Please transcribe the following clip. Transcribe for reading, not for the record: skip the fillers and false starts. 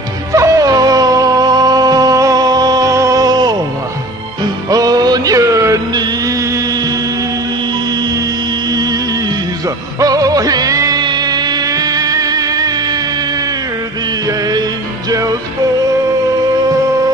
Fall on your knees. Oh, hear the angels' voices.